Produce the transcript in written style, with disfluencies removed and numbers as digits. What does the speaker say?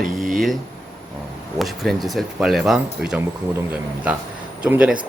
2일 워시프렌즈 셀프 빨래방 의정부 금호동점입니다. 좀 전에.